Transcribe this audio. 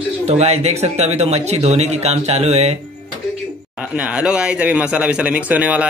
तो गाइस देख सकते हो अभी तो मच्छी धोने की काम चालू है ना। हेलो गाइस, अभी मसाला विसाला मिक्स होने वाला।